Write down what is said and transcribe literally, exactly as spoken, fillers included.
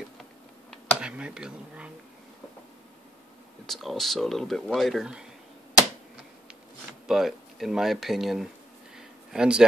I might be a little wrong. It's also a little bit wider, but in my opinion, hands down.